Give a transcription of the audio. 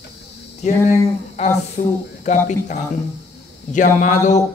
Tienen a su capitán llamado